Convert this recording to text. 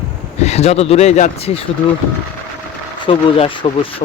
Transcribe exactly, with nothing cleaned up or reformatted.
যত দূরে যাচ্ছি শুধু সবুজ আর সবুজ।